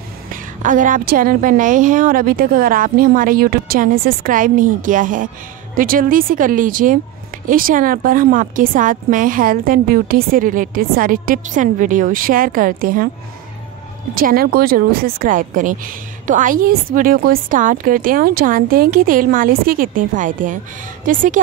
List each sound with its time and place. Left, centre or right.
0.3 s speech: right
14.1 s speech: right